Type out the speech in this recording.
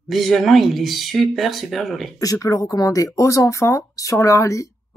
Visuellement, il est super, super joli. Je peux le recommander aux enfants sur leur lit.